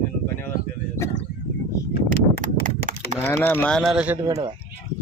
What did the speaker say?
నేను ధన్యవాదాలు తెలియజేస్తున్నాను. మానార షెడ్ పెడవా.